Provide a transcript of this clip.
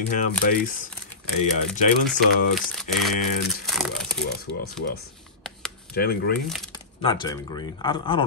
Base, a Jalen Suggs, and who else? Jalen Green? Not Jalen Green. I don't